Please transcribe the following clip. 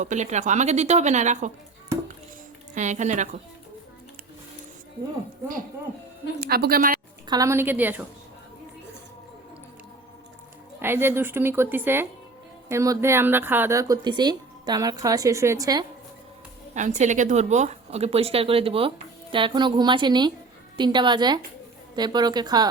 Plate রাখো, আমাকে দিতে হবে না, রাখো। হ্যাঁ, এখানে রাখো। আপুকে মার, খালামণিকে দিয়ে আসো। এই যে দুষ্টুমি করতেছে, এর মধ্যে আমরা খাওয়া দাওয়া করতেছি। তো আমার খাওয়া শেষ হয়েছে, এখন ছেলেকে ধরবো, ওকে পরিষ্কার করে দিব। তো এখনও ঘুম আসেনি, 3টা বাজে। তো এরপর ওকে।